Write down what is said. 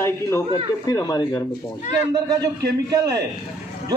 Cycle होकर के फिर हमारे घर में पहुंच। के अंदर का जो केमिकल है, जो।